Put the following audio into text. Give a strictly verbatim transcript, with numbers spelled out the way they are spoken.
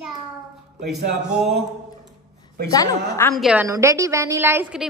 પૈસા આપો, પૈસા. કાનું આમ કહેવાનું, daddy, vanilla ice cream.